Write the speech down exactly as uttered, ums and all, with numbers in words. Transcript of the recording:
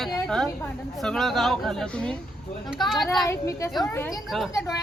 हा? सगळं गाव खाल्लं तुम्ही. बरं ऐक, मी काय सांगते. हा.